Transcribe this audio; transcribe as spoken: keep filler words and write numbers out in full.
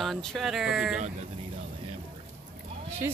John Tretter. Hope your dog doesn't eat all the hamburger. She's